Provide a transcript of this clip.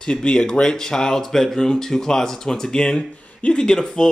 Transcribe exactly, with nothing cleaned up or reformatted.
to be a great child's bedroom, two closets once again. You could get a full